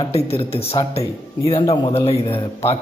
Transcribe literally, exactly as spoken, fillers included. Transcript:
சாட்டை திருத்து சாட்டை, நீ தாண்டா முதல்ல இதை பார்க்க.